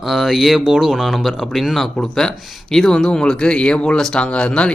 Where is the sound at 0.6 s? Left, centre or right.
Right.